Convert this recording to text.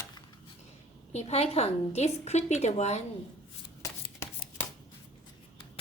มีไพ่ของ This could be the one.